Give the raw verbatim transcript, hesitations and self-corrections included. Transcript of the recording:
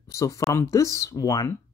So from this one,